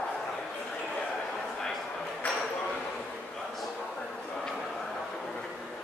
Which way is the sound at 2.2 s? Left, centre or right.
Left.